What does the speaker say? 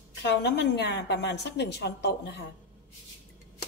เคล้าน้ำมันงาประมาณสัก1ช้อนโต๊ะนะคะ